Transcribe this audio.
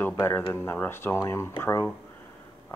Still better than the Rust-Oleum Pro.